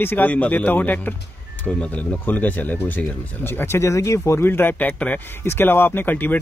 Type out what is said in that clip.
सिखा लेता हो ट्रैक्टर? कोई मतलब ना, खुल के चले, कोई से गियर में चला। जी अच्छा, जैसे कि 4 wheel drive tractor है, इसके अलावा आपने कल्टीवेटर।